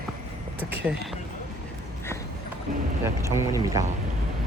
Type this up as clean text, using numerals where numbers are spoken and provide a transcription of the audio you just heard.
어떡해. 대학교 정문입니다.